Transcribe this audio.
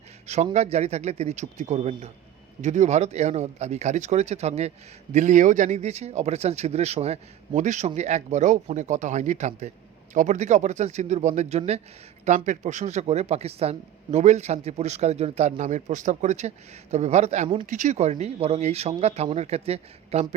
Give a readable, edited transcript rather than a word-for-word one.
সংঘাত জারি থাকলে তিনি চুক্তি করবেন না। যদিও ভারত এ দাবি খারিজ করেছে, সঙ্গে দিল্লি এও জানিয়ে দিয়েছে অপারেশন সিঁদুরের সময় মোদির সঙ্গে একবারও ফোনে কথা হয়নি ট্রাম্পের। অপরদিকে অপারেশন সিন্দুর বন্ধের জন্য ট্রাম্পের প্রশংসা করে পাকিস্তান নোবেল শান্তি পুরস্কারের জন্য তার নামের প্রস্তাব করেছে। তবে ভারত এমন কিছুই করেনি, বরং এই সংঘাত থামানোর ক্ষেত্রে ট্রাম্পের।